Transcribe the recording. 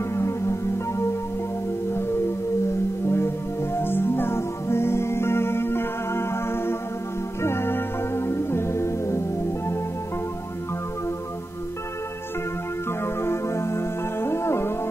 When there's nothing I can do to get